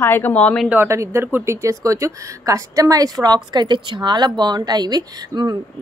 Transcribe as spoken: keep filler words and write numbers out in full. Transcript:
హాయిగా mom and daughter ఇద్దరు కుట్టించేసుకోవచ్చు. Customise ఫ్రాక్స్కి అయితే చాలా బాగుంటాయి ఇవి. మ్,